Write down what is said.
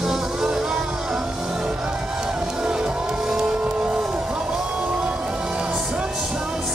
Come on, sunshine.